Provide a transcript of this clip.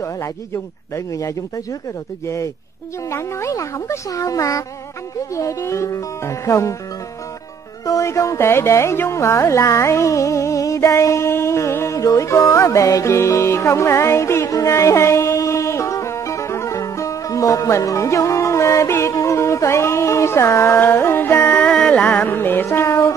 Tôi ở lại với Dung, đợi người nhà Dung tới rước rồi tôi về. Dung đã nói là không có sao mà, anh cứ về đi. À không, tôi không thể để Dung ở lại đây, rủi có bề gì không ai biết ai hay. Một mình Dung biết xoay sở ra làm mẹ sao.